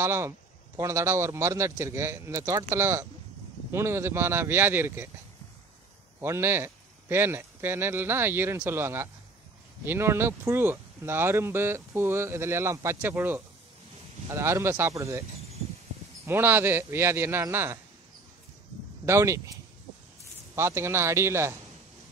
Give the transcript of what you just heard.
போன தடவை ஒரு மருந்து அடிச்சிருக்கு. இந்த தோட்டத்தில் 3 விதமான வியாதி இருக்குது. ஒன்று பேனு, பேனு இல்லைன்னா ஈருன்னு சொல்லுவாங்க. இன்னொன்று புழு, இந்த அரும்பு பூ இதில் எல்லாம் பச்சை புழு, அது அரும்பை சாப்பிடுது. மூணாவது வியாதி என்னன்னா டவுனி. பார்த்திங்கன்னா அடியில்.